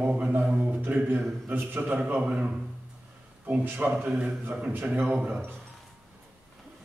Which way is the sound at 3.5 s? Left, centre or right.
Right.